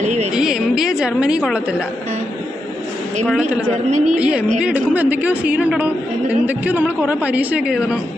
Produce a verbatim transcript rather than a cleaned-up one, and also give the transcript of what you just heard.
ഈ M B A Germany കൊള്ളത്തില്ല. കൊള്ളത്തില്ല. ജർമ്മനി. ഈ M B A എടുക്കുമ്പോൾ എന്തൊക്കെയോ സീനുണ്ടോ, എന്തൊക്കെയോ നമ്മൾ കുറേ പരീക്ഷയൊക്കെ എഴുതണം.